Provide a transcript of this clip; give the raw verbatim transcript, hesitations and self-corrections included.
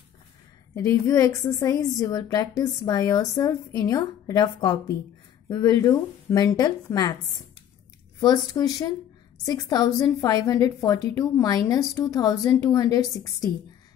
Review exercise you will practice by yourself in your rough copy. We will do mental maths. First question, six thousand five hundred forty-two minus two thousand two hundred sixty.